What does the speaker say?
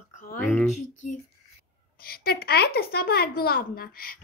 Бокальчики. Так, а это самое главное.